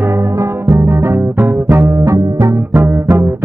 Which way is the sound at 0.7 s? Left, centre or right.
Right.